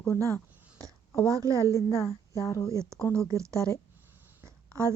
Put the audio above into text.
ಮಗುನ ಅವಾಗಲೇ ಅಲ್ಲಿಂದ ಯಾರೋ ಎತ್ಕೊಂಡು ಹೋಗಿರ್ತಾರೆ.